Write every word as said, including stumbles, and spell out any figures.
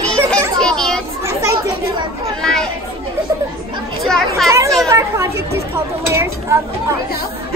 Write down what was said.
Contributes Yes, I did. My, to our The title of our project is called The Layers of Us.